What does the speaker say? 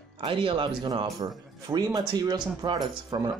Idealab is gonna offer free materials and products from our